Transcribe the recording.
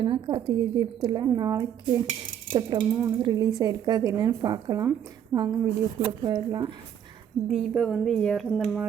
கார்த்திகை தீபத்தில் நாளைக்கு ப்ரமோ ஒன்று ரிலீஸ் ஆகிருக்கு. அது என்னென்னு பார்க்கலாம் வாங்க, வீடியோக்குள்ளே போயிடலாம். தீபா வந்து இறந்த மாதிரி.